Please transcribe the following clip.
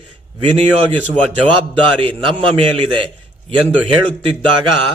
ವಿನಿಯೋಗಿಸುವ ಜವಾಬ್ದಾರಿ ನಮ್ಮ ಮೇಲಿದೆ ಎಂದು ಹೇಳುತ್ತಿದ್ದಾಗ.